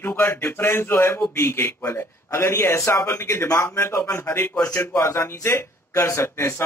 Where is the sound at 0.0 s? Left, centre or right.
Left.